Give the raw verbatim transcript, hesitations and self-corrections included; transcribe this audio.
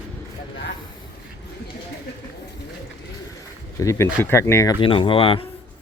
ก็ที่เป็นคึกคักแน่ครับพี่น้องเพราะว่า